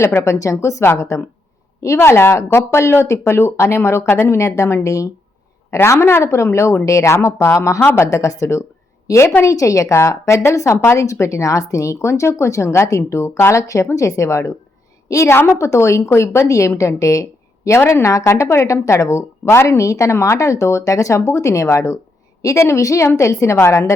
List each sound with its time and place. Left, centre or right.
0.0 s a woman's voice: left